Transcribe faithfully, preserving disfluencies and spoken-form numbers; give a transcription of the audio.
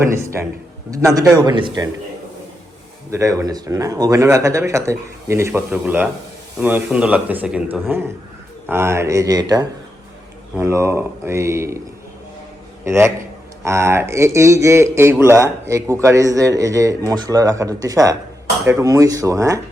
Oven stand না, দুটাই oven stand, দুটাই ওভেন স্ট্যান্ড না, ওভেনও রাখা যাবে, সাথে জিনিসপত্রগুলা উম, সুন্দর লাগতেছে কিন্তু। হ্যাঁ, আর এই যে এটা হলো এই র্যাক। আর এ- এই যে এইগুলা, এই কুকারিজের এই যে মশলা রাখাটা, তিশা, এটা একটু মুইসো, হ্যাঁ।